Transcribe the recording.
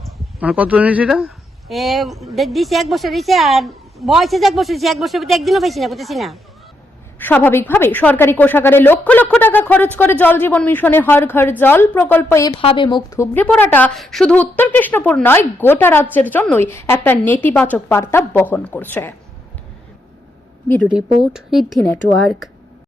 মানে কত নিয়েছে এটা? দিছে এক বছর দিছে, আর বয়স এক বছর দিছে, এক বছর ভিতরে একদিনও পাইছি না, করতেছি না। স্বাভাবিকভাবে সরকারি কোষাগারে লক্ষ লক্ষ টাকা খরচ করে জল জীবন মিশনে হর ঘর জল প্রকল্প এভাবে মুখ থুবড়ে পড়াটা শুধু উত্তর কৃষ্ণপুর নয়, গোটা রাজ্যের জন্যই একটা নেতিবাচক বার্তা বহন করছে। Bureau report, Riddhi network.